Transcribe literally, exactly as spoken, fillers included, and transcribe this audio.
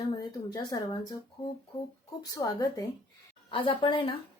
मध्ये तुमच्या सर्वांचं खूप खूप खूप स्वागत आहे. आज आपण आहे ना.